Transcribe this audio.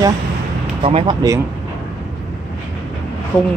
Con máy phát điện khung.